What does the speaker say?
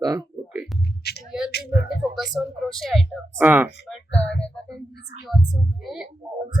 Okay. Here we mainly focus on crochet items. But rather than these, we also may also